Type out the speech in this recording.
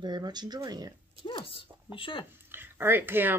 Very much enjoying it. Yes, you should. All right, Pam.